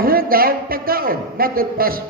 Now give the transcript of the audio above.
Hugaw pagkaon. Matod pas.